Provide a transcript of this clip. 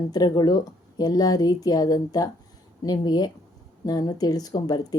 ಮಂತ್ರಗಳು ಎಲ್ಲ ರೀತಿಯಾದಂಥ ನಿಮಗೆ ನಾನು ತಿಳಿಸ್ಕೊಂಬರ್ತೀನಿ.